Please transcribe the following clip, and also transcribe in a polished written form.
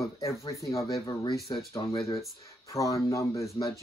Of everything I've ever researched on, whether it's prime numbers, magic.